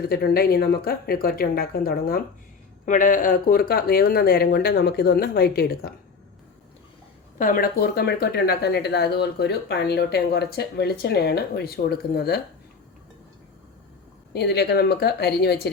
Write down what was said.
എടുത്തിട്ടുണ്ട്. ഇനി നമുക്ക് മെഴുക്കുവരട്ടി ഉണ്ടാക്കാൻ തുടങ്ങാം. നമ്മുടെ കൂർക്ക വേവുന്ന നേരം കൊണ്ട് നമുക്കിതൊന്ന് വഴറ്റിയെടുക്കാം. അപ്പോൾ നമ്മുടെ കൂർക്ക മെഴുക്കുവരട്ടി ഉണ്ടാക്കാനായിട്ട് അതുപോലൊരു പാനിലോട്ട് ഞാൻ കുറച്ച് വെളിച്ചെണ്ണയാണ് ഒഴിച്ചു കൊടുക്കുന്നത്. ഇനി ഇതിലേക്ക് നമുക്ക് അരിഞ്ഞു.